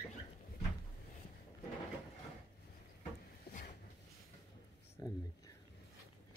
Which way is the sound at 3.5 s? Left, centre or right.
Left.